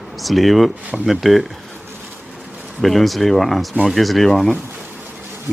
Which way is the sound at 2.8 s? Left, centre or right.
Centre.